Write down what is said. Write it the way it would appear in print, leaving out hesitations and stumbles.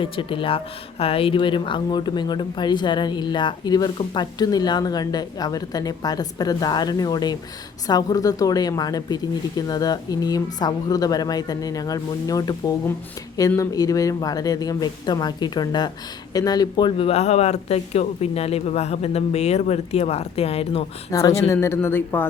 വെച്ചിട്ടില്ല. ഇരുവരും അങ്ങോട്ടും ഇങ്ങോട്ടും പഴിചാരാൻ ഇല്ല. ഇരുവർക്കും പറ്റുന്നില്ല എന്ന് കണ്ട് അവർ തന്നെ പരസ്പര ധാരണയോടെയും സൗഹൃദത്തോടെയുമാണ് പിരിഞ്ഞിരിക്കുന്നത്. ഇനിയും സൗഹൃദപരമായി തന്നെ ഞങ്ങൾ മുന്നോട്ട് പോകും എന്നും ഇരുവരും വളരെയധികം വ്യക്തമാക്കിയിട്ടുണ്ട്. എന്നാൽ ഇപ്പോൾ വിവാഹ വാർത്തയ്ക്കു പിന്നാലെ വിവാഹബന്ധം വേർപെടുത്തിയ വാർത്തയായിരുന്നു നിറഞ്ഞു നിന്നിരുന്നത്. ഇപ്പോൾ.